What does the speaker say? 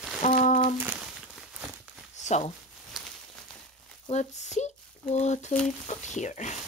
So let's see what we've got here.